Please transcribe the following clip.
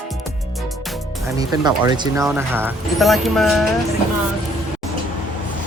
อันนี้เป็นแบบ original นะคะいただきます。